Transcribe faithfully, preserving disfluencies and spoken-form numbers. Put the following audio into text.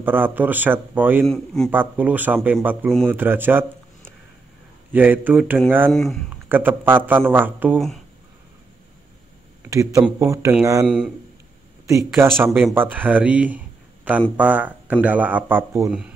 Temperatur set point empat puluh sampai empat puluh lima derajat, yaitu dengan ketepatan waktu ditempuh dengan tiga sampai empat hari tanpa kendala apapun.